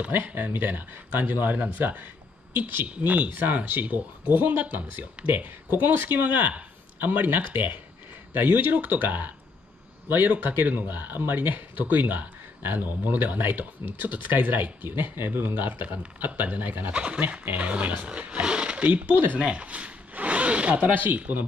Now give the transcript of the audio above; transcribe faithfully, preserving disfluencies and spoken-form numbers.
とかね、えー、みたいな感じのあれなんですが、いち、に、さん、よん、ご、ごほんだったんですよ。で、ここの隙間があんまりなくて、だから U 字ロックとかワイヤーロックかけるのがあんまりね、得意なあのものではないと。ちょっと使いづらいっていうね、えー、部分があったか、あったんじゃないかなとね、えー、思います。はい。で、一方ですね、新しいこの